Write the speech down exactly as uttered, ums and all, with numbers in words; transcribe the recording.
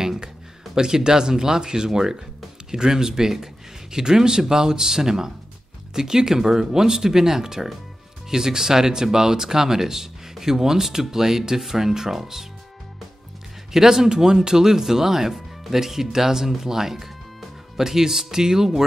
But he doesn't love his work. He dreams big. He dreams about cinema. The cucumber wants to be an actor. He's excited about comedies. He wants to play different roles. He doesn't want to live the life that he doesn't like. But he is still working.